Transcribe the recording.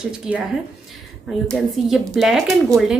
किया है। You can see ये black and golden.